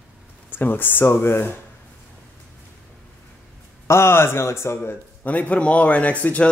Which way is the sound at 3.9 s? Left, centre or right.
Left.